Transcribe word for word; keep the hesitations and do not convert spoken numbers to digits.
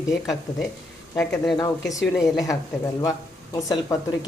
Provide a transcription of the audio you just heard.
ಬೇಕಾಗ್ತದೆ. ಯಾಕೆಂದರೆ ನಾವು ಕೆಸುವಿನ ಎಲೆ ಹಾಕ್ತೇವೆ ಅಲ್ವಾ, ಒಂದು ಸ್ವಲ್ಪ ತುರಿಕೆ.